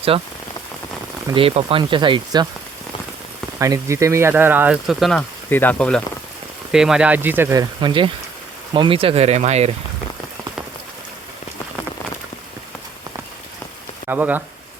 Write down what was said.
म्हणजे हे पप्पांच्या साईडचं. आणि जिथे मी आता राहत होतो ना, ते दाखवलं, ते माझ्या आजीचं घर, म्हणजे मम्मीचं घर आहे, माहेर. हा बघा.